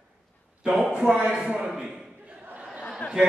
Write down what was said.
Don't cry in front of me. Okay?